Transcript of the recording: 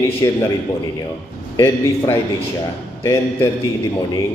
I-share na rin po ninyo. Every Friday siya, 10:30 in the morning.